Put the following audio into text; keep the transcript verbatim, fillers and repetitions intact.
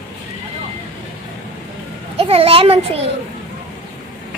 It's a lemon tree.